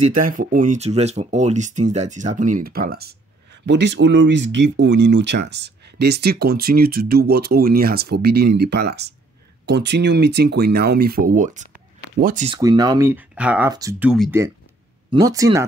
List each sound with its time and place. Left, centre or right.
0.4 s speech: right
12.4 s speech: centre